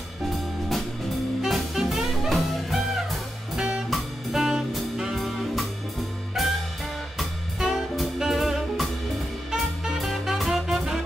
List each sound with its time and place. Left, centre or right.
1.4 s music: centre
3.5 s music: right
3.9 s music: centre
5.1 s music: centre